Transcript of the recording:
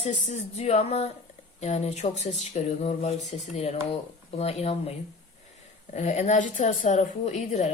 Sessiz diyor ama yani çok ses çıkarıyor. Normal sesi değil yani, o buna inanmayın. Enerji tasarrufu iyidir herhalde.